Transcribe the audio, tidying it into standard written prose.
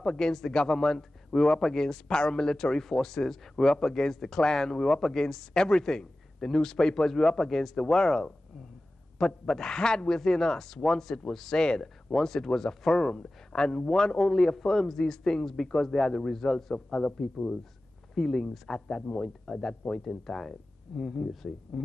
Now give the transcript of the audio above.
Against the government, we were up against paramilitary forces, we were up against the Klan, we were up against everything, the newspapers, we were up against the world. But had within us, once it was said, once it was affirmed, and one only affirms these things because they are the results of other people's feelings at that point in time, you see.